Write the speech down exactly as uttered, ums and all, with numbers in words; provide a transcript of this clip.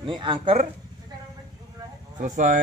Ini angker selesai.